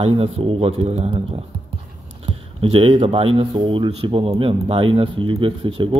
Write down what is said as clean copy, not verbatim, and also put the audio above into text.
마이너스 5가 되어야 하는 거야. 이제 a에다 마이너스 5를 집어넣으면 마이너스 6x제곱.